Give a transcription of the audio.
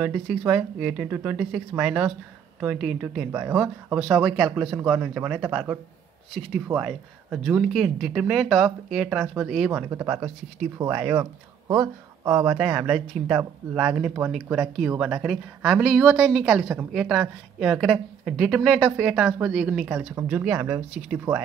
26 भयो, 8 into 26 minus 20 into 10 भयो हो। अब सबै क्यालकुलेसन गर्नुहुन्छ भने तपाईँहरूको 64 आयो, जुन कि determinant of A transpose A भनेको तपाईँहरूको 64 आयो हो। अब चाहिँ हामीलाई चिन्ता लाग्ने पर्ने कुरा के हो भन्दाखेरि हामीले यो चाहिँ निकालिसक्यौँ, के अरे determinant of A transpose A निकालिसक्यौँ, जुन कि हामीले 64 आयो।